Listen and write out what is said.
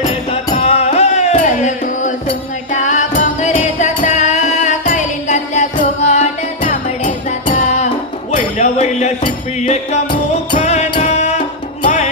जाता. चल गो सुंगटा बोंगरे जाता, कायलीन घातल्या सुंगट तांबडे जाता. वयल्या वयल्या शिपी एका मुखाना.